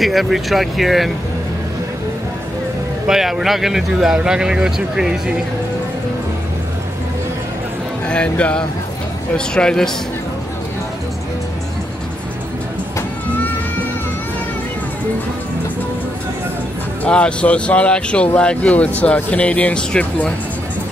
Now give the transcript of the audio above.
Every truck here, and but yeah, we're not gonna do that. We're not gonna go too crazy. And let's try this. So it's not actual Wagyu, it's Canadian strip loin.